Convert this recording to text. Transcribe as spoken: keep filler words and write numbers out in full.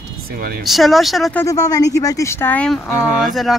סימנים. שלוש של אותו דבר ואני קיבלתי שתיים, או זה לא.